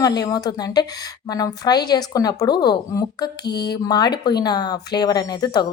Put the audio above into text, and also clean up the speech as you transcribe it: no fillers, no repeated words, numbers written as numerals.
వల్ల ఏమవుతుందంటే మనం ఫ్రై చేసుకున్నప్పుడు ముక్కకి మాడిపోయిన ఫ్లేవర్ అనేది తగులుతుంది.